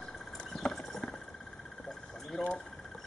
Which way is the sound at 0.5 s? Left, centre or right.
Centre.